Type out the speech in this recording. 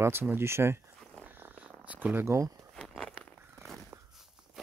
Praca na dzisiaj z kolegą.